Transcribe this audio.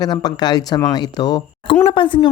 Ng pagkayod sa mga ito. Kung napansin nyo